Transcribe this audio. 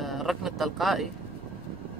الركن التلقائي.